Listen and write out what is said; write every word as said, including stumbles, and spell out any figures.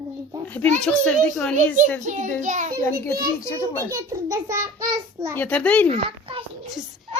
Hepimiz çok sevdik onu, sevdik. Gidelim. Yani getireyim çocuklar. Getirdi arkadaşlar. Yeter değil mi? Siz.